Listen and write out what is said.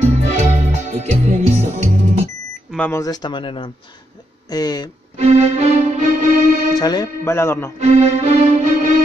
Y qué feliz soy. Vamos de esta manera. ¿Sale? Va el adorno.